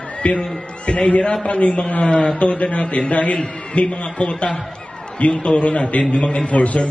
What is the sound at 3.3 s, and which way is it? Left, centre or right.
A man's voice, left.